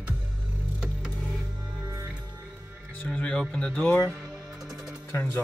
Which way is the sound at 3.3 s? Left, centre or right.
Centre.